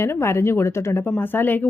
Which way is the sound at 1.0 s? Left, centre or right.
Left.